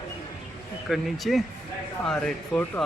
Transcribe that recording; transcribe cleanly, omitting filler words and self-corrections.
ఇక్కడి నుంచి ఆ రెడ్ ఫోర్ట్.